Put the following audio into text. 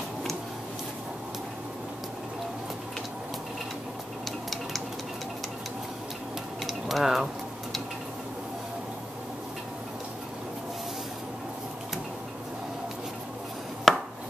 Wow.